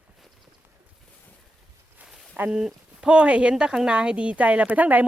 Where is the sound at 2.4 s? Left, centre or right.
Centre.